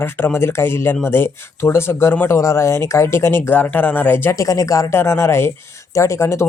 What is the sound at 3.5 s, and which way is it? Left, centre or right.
Speech, left.